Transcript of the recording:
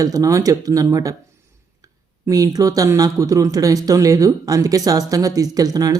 వెళ్తున్నాం అని చెప్తుందనమాట. మీ ఇంట్లో తను నా కూతురు ఉంచడం ఇష్టం లేదు, అందుకే శాశ్వతంగా తీసుకెళ్తున్నాను.